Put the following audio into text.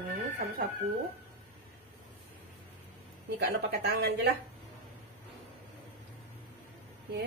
Ni sapu-sapu. Ni Kak Noh pakai tangan je lah. Okay.